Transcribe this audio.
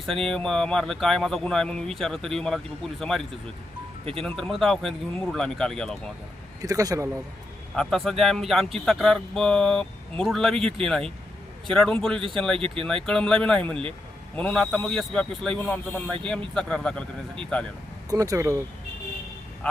पोलिसांनी मारलं, काय माझा गुन्हा आहे म्हणून विचारलं तरी मला ती पोलिस मारीतच होती. त्याच्यानंतर मग दवाखान्यात घेऊन मुरुडला आम्ही काल गेलो पुन्हा त्याला. तिथे कशाला आला होता? आता सध्या म्हणजे आमची तक्रार मुरुडला बी घेतली नाही, शिराढोण पोलीस स्टेशनला घेतली नाही, कळंबला बी नाही म्हणले. म्हणून आता मग SP ऑफिसला येऊन आमचं म्हणणं आहे की आम्ही तक्रार दाखल करण्यासाठी इथं आलेलो. कोणाच्या विरोधात?